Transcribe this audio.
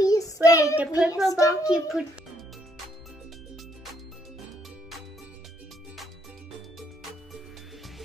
Wait, the purple box you put.